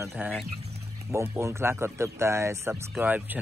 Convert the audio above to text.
ថាបងប្អូនខ្លះក៏ទើបតែ subscribe។